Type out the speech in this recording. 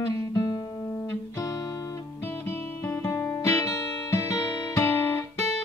(no speech)